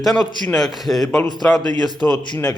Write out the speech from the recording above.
Ten odcinek balustrady jest to odcinek